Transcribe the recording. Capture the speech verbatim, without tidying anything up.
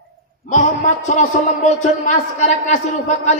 মুহাম্মদ সাল্লাল্লাহু আলাইহি সাল্লাম বলছেন, মাসকারা কাসিরু ফাকালি।